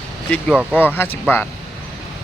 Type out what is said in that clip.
พริกหยวกก็50 บาท